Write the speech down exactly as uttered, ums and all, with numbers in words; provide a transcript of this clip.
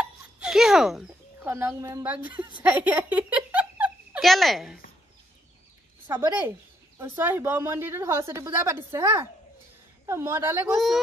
কি হ'ল? কনক মেম্বাৰক বিচাৰি আহি। কেলে? চাব দেই, ওচৰৰ শিৱ মন্দিৰটোত সৰস্বতী পূজা পাতিছে হা। মই তালৈ গৈছো।